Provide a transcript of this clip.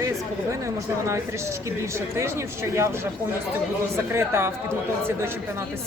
З половиною, можливо, навіть трішечки більше тижнів, що я вже повністю буду закрита в підготовці до чемпіонату.